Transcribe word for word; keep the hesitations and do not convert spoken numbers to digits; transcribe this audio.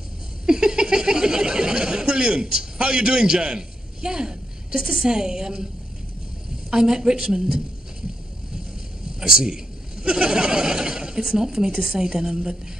Brilliant. How are you doing, Jan? Yeah, just to say, um, I met Richmond. I see. It's not for me to say, Denham, but.